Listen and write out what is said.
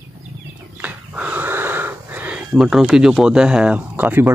मटरों की जो पौधा है काफ़ी बड़ा।